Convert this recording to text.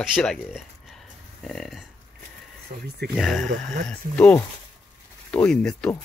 확실하게. 예. 서비스 개념으로 하나쯤. 또 있네, 또.